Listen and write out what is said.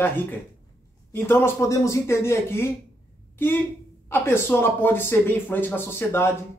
Rica. Então nós podemos entender aqui que a pessoa ela pode ser bem influente na sociedade.